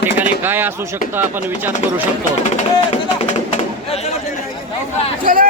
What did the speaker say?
ठिकाणी काय असू शकतं आपण विचार करू शकतो.